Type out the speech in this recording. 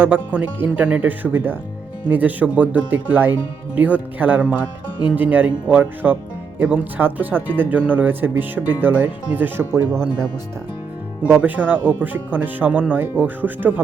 সর্বাক্ষণিক ইন্টারনেটের সুবিধা, নিজস্ব বৈদ্যুতিক লাইন, বৃহৎ খেলার মাঠ, ইঞ্জিনিয়ারিং ওয়ার্কশপ এবং ছাত্রছাত্রীদের জন্য রয়েছে বিশ্ববিদ্যালয়ের নিজস্ব পরিবহন ব্যবস্থা। গবেষণা ও প্রশিক্ষণের সমন্বয় ও সুষ্ঠুভাবে।